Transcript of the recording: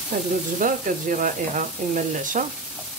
هاد الوجبة كتجي رائعة اما العشاء.